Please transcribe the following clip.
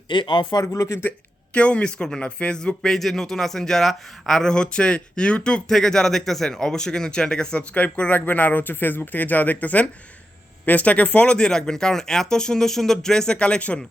এই অফারগুলো কিন্তু কেউ মিস করবেন না। ফেসবুক পেজে নতুন আছেন যারা, আর হচ্ছে ইউটিউব থেকে যারা দেখতেছেন, অবশ্যই কিন্তু চ্যানেলটাকে সাবস্ক্রাইব করে রাখবেন। আর হচ্ছে ফেসবুক থেকে যারা দেখতেছেন, পেজটাকে ফলো দিয়ে রাখবেন, কারণ এত সুন্দর সুন্দর ড্রেসের কালেকশন।